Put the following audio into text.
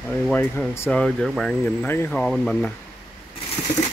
Đây, quay sơ cho các bạn nhìn thấy cái kho bên mình nè.